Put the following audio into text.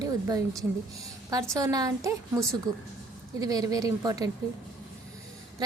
ఉద్భవించింది. పర్సోనా అంటే ముసుగు. ఇది very very important.